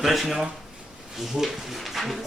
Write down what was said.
Заперечень нема?